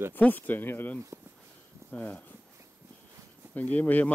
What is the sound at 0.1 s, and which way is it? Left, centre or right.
Speech, left.